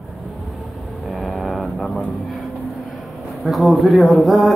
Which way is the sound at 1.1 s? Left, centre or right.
Centre.